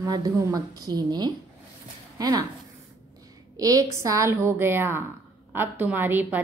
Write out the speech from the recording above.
मधुमक्खी ने, है ना, एक साल हो गया, अब तुम्हारी।